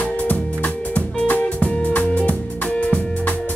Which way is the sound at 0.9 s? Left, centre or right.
Left.